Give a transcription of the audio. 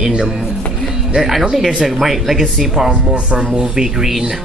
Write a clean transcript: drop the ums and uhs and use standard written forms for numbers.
In the, I don't think there's a My Legacy Power Morpher movie green.